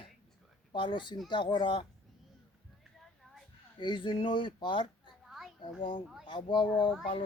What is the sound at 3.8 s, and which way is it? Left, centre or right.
Speech, left.